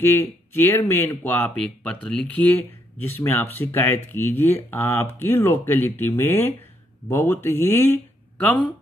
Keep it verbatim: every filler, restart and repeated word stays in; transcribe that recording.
के चेयरमैन को आप एक पत्र लिखिए जिसमें आप शिकायत कीजिए आपकी लोकेलिटी में बहुत ही कम।